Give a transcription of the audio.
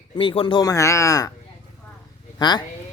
มีคนโทรมาหาอา ฮะ